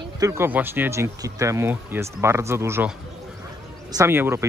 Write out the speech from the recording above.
Tylko właśnie dzięki temu jest bardzo dużo. Sami Europejczycy.